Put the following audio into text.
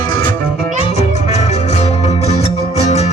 (no speech)